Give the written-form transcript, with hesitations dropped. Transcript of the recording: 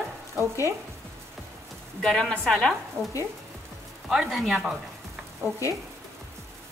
Okay. गरम मसाला। Okay. और धनिया पाउडर। ओके।